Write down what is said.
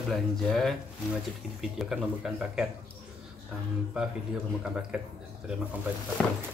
Belanja, ini wajib di videokan pembukaan paket. Tanpa video pembukaan paket terima komplain apapun.